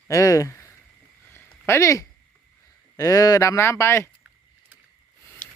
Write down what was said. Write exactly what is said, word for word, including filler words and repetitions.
เออ ไปดิ เออ ดำน้ำไป